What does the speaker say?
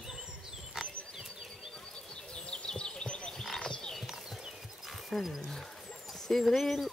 Alors, Séverine.